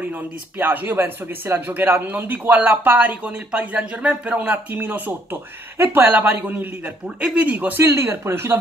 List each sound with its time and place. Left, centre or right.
0.6 s speech: right
7.8 s speech: right